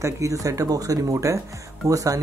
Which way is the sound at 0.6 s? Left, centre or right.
Right.